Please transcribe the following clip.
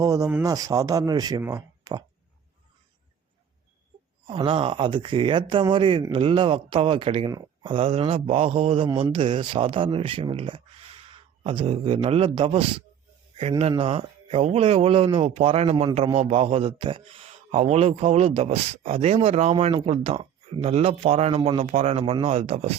பாகவதம்னா சாதாரண விஷயமாப்பா? ஆனால் அதுக்கு ஏற்ற மாதிரி நல்ல வக்தாவாக கிடைக்கணும். அதாவது என்னென்னா, பாகவதம் வந்து சாதாரண விஷயம் இல்லை. அதுக்கு நல்ல தபஸ் என்னென்னா, எவ்வளோ எவ்வளோ நம்ம பாராயணம் பண்ணுறோமோ பாகவதத்தை, அவ்வளோக்கு அவ்வளோ தபஸ். அதே மாதிரி ராமாயணம் கூட தான். நல்லா பாராயணம் பண்ண பாராயணம் பண்ணால் அது தபஸ்.